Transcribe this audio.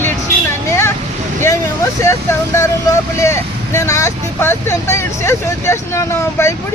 ఇడిచినని ఏమేమో చేస్తూ ఉన్నారు లోపలే. నేను ఆస్తి పాస్తి అంతా ఇడిచేసి వచ్చేసినాను, భయపడి.